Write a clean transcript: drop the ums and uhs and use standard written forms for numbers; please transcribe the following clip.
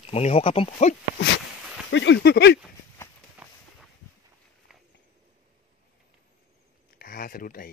หม่องนี้หกครับผม เฮ้ย เฮ้ย เฮ้ย เฮ้ย ขาสะดุดไอ้